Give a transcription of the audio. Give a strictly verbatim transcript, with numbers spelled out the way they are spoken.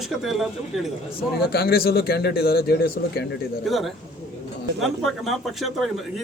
ಅವಶ್ಯಕತೆ ಇಲ್ಲ ಅಂತ ಹೇಳ್ಬಿಟ್ಟು ಹೇಳಿದ್ದಾರೆ. ಸರ್, ಈಗ ಕಾಂಗ್ರೆಸ್ಸಲ್ಲೂ ಕ್ಯಾಂಡಿಡೇಟ್ ಇದ್ದಾರೆ, J D S ಅಲ್ಲೂ ಕ್ಯಾಂಡಿಡೇಟ್ ಇದ್ದಾರೆ. ಇದ್ದಾರೆ. ನನ್ನ ಪಕ್ಕ ನಾನು ಪಕ್ಷೇತರ. ಈ.